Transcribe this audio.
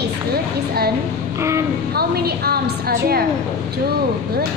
Good. It's an arm. How many arms are there? Two. Good.